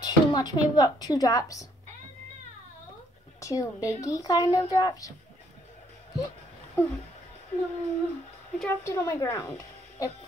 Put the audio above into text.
Too much, maybe about 2 drops. 2 biggie kind of drops. Oh, no, I dropped it on my ground. It